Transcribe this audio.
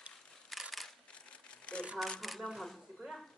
네, 다음 정면 봐주시고요.